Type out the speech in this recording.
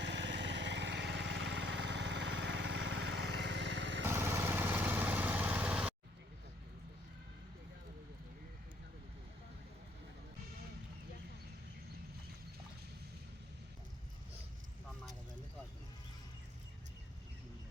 (no speech)